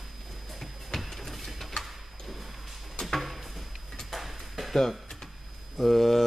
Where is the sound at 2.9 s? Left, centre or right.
Centre.